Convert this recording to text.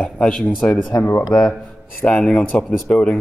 As you can see, there's Hemba up there, standing on top of this building.